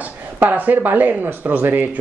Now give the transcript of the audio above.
para hacer valer nuestros derechos.